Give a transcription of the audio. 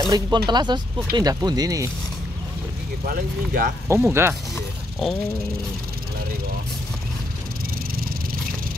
Mriki pun telas terus pindah pundi niki? Mriki nggih paling minggah. Oh, munggah. Nggih. Oh. Lari kok.